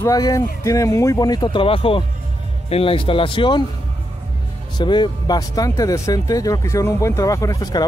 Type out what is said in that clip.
Volkswagen tiene muy bonito trabajo en la instalación. Se ve bastante decente. Yo creo que hicieron un buen trabajo en este escarabajo.